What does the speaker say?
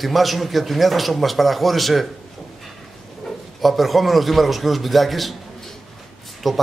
Ετοιμάσουμε και την αίθουσα που μας παραχώρησε ο απερχόμενος δήμαρχος κ. Μπιντάκης. Το